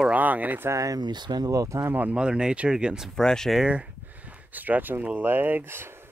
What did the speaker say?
Wrong anytime you spend a little time out in Mother Nature, getting some fresh air, stretching the legs.